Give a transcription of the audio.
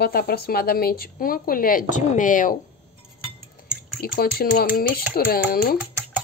Botar aproximadamente uma colher de mel e continua misturando.